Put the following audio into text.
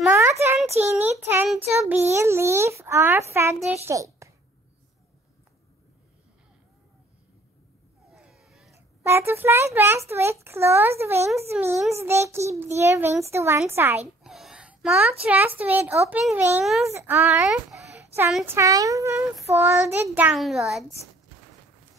Moths antennae tend to be leaf or feather shape. Butterflies rest with closed wings means they keep their wings to one side. Moths rest with open wings are sometimes folded downwards.